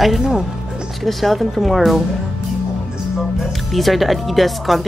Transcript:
I don't know. I'm just gonna sell them tomorrow. These are the Adidas Conti.